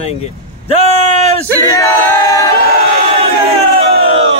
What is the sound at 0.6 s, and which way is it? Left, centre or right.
Battle cry, left.